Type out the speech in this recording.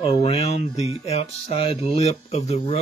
Around the outside lip of the